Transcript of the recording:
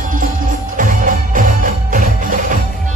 (no speech)